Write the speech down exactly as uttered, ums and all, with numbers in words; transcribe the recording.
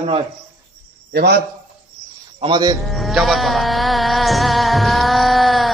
নয়, এবার আমাদের যাবার পালা।